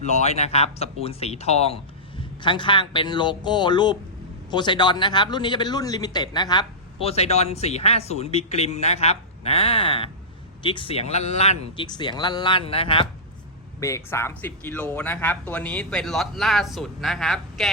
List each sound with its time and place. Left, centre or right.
0.0 s a man's voice: left; by 17.7 s centre